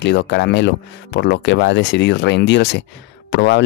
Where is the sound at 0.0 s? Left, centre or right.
Left.